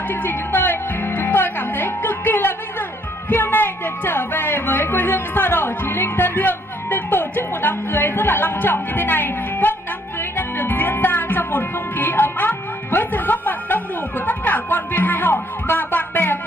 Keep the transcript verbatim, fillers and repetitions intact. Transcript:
Chương trình chúng tôi, chúng tôi cảm thấy cực kỳ là vinh dự khi hôm nay được trở về với quê hương Sao Đỏ Chí Linh thân thương, được tổ chức một đám cưới rất là long trọng như thế này. Vâng, đám cưới đang được diễn ra trong một không khí ấm áp với sự góp mặt đông đủ của tất cả quan viên hai họ và bạn bè.